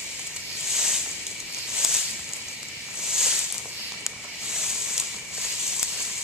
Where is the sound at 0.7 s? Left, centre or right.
Centre.